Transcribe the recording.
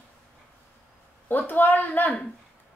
Utwal lon.